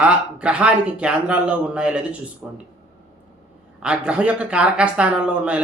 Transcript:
ఆ గ్రహానికి కేంద్రాల్లో ఉన్నాయో లేదో చూసుకోండి. ఆ గ్రహం యొక్క కారకస్థానంలో ఉన్నాయో.